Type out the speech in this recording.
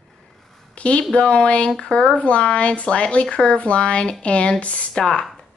Keep going, curved line, slightly curved line, and stop.